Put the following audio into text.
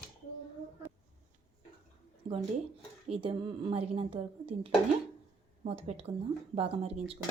ఇగోండి, ఇది మరిగినంత వరకు దీంట్లోనే మూత పెట్టుకుందాం, బాగా మరిగించుకుందాం.